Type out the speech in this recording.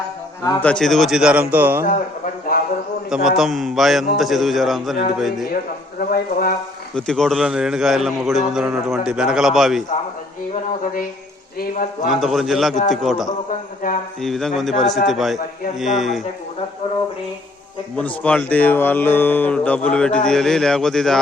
అంత చెదుగు చిదారంతో మొత్తం బావి అంతా చెదుగు చిదారంతో నిండిపోయింది. గుత్తికోటలోని రేణుకా ఎల్లమ్మ గుడి ముందర ఉన్నటువంటి బెనకల బావి, అనంతపురం జిల్లా గుత్తికోట. ఈ విధంగా ఉంది పరిస్థితి బావి. ఈ మున్సిపాలిటీ వాళ్ళు డబ్బులు పెట్టి తీయాలి, లేకపోతే ఇది.